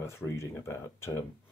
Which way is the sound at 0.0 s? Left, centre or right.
Left.